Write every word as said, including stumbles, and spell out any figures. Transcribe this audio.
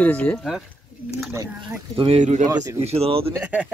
তুমি এই রুইটা ইসে ধরাও তুমি।